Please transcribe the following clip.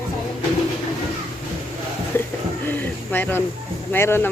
Mayroon. Mayroon.